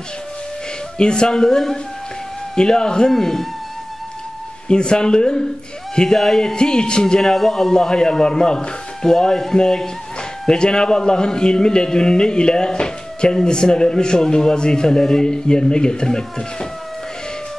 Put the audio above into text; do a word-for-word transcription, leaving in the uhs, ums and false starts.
İnsanlığın ilahın insanlığın hidayeti için Cenab-ı Allah'a yalvarmak, dua etmek ve Cenab-ı Allah'ın ilmi ledünni ile kendisine vermiş olduğu vazifeleri yerine getirmektir.